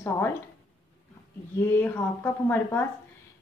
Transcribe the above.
Salt, ये half cup हमारे पास।